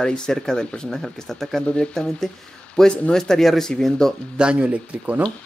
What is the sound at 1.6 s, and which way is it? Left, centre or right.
Speech, left.